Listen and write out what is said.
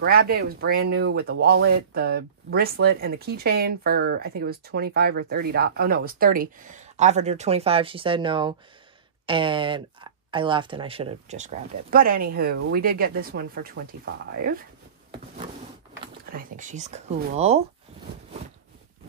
Grabbed it. It was brand new with the wallet, the wristlet, and the keychain for, I think it was $25 or $30. Oh, no, it was $30. I offered her $25. She said no. And I left, and I should have just grabbed it. But anywho, we did get this one for $25. And I think she's cool.